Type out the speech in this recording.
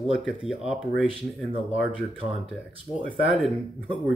Look at the operation in the larger context. Well, if that isn't what we